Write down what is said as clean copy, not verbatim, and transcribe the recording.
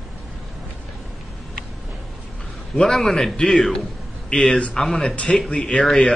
What I'm going to do is I'm going to take the area